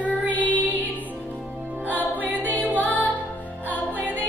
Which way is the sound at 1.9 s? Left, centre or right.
Right.